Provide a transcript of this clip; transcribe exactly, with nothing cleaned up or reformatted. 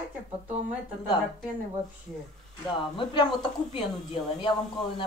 А потом это, Да. тогда пены вообще. Да, ми прямо таку пену делаем. Я вам коли.